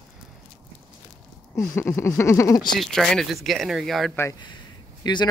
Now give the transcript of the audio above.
She's trying to just get in her yard by using